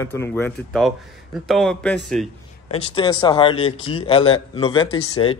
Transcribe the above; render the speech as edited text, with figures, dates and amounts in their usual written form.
Não aguenta e tal. Então eu pensei, a gente tem essa Harley aqui, ela é 97.